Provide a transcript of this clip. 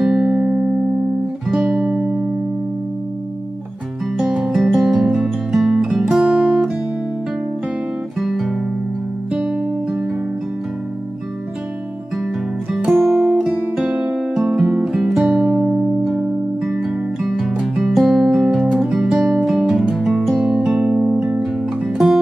(no speech)